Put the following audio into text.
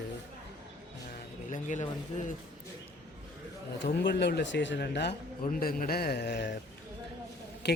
இலங்கையில் வந்து தொங்கலில் உள்ள ஸ்டேஷன்டா ஒன்று எங்கட.